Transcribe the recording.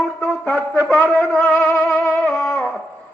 মুহূর্ত থাকতে পারে না।